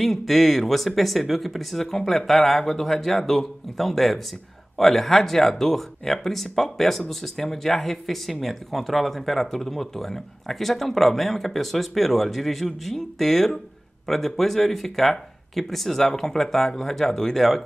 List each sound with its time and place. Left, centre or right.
0.0 s speech: centre